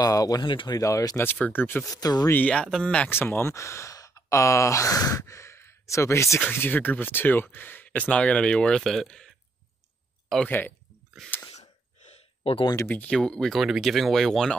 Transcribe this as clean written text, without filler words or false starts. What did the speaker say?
$120, and that's for groups of 3 at the maximum. So basically, if you have a group of 2, it's not going to be worth it. Okay. We're going to be giving away one